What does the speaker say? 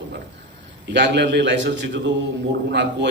ಈಗಾಗಲೇ ಅಲ್ಲಿ ಲೈಸೆನ್ಸ್ ಇದ್ದದ್ದು 3, 4.